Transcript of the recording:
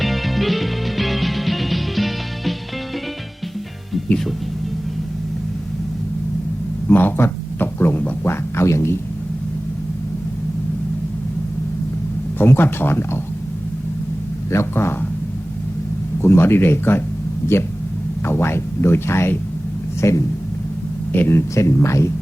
ที่สุด หมอก็ตกลงบอกว่าเอาอย่างนี้ ผมก็ถอนออก แล้วก็ คุณหมอดิเรกก็เย็บเอาไว้โดยใช้ เส้น เอ็นเส้นไหม